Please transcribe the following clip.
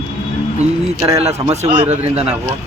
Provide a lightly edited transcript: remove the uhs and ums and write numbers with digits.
ಈ ಥರ ಎಲ್ಲ ಸಮಸ್ಯೆಗಳಿರೋದ್ರಿಂದ ನಾವು.